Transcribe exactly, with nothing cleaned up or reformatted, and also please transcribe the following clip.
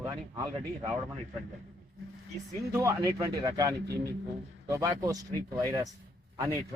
కానీ ఆల్రెడీ రావడం అనేటువంటి జరిగింది. ఈ సింధు అనేటువంటి రకానికి మీకు tobacco streak virus అనేటువంటి.